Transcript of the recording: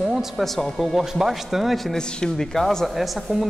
Pontos, pessoal, que eu gosto bastante nesse estilo de casa é essa